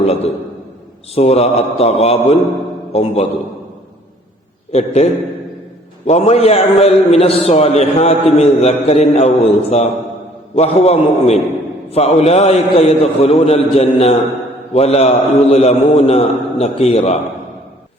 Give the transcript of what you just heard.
ഉള്ളത്. സൂറ അത്തഗാബുൻ 9. 8. വമൻ യഅമൽ മിനസ്സാലിഹാത്തി മിൻ ദക്കറിൻ ഔ ഉൻസ വഹുവ മുഅ്മിൻ ഫഉലൈക യദ്ഖുലൂനൽ ജന്ന വലാ യുദ്ലമൂന നഖീറ.